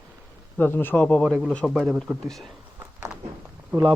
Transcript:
যার জন্য সব আবার এগুলো সব বাইরে বের করতেছে। এগুলো।